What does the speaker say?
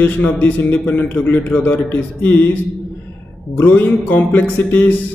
Of these independent regulatory authorities is growing complexities.